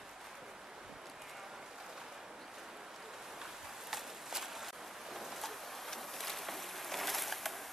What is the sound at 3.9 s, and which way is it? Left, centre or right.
Walk, centre.